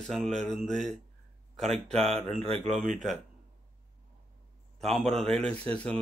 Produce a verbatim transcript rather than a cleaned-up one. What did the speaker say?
ஸ்டேஷன்ல இருந்து கரெக்டாக ரெண்டரை kilometre. Tambaram railway station.